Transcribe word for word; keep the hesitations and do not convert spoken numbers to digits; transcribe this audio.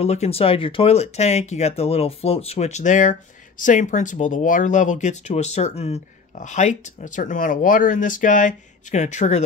Look inside your toilet tank, you got the little float switch there. Same principle, the water level gets to a certain uh, height, a certain amount of water in this guy. It's gonna trigger the